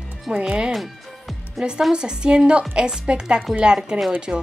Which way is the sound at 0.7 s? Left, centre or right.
Centre.